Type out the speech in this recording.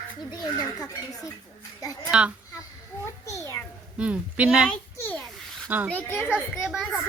ഇത് കഴിഞ്ഞ് നമുക്ക് കക്കൂസിൽ പോകാം. സപ്പോർട്ട് ചെയ്യണം. പിന്നെ ലൈക്ക് ചെയ്യണം. Like, subscribe.